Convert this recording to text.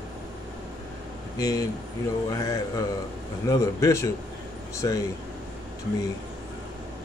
And, you know, I had another bishop say to me,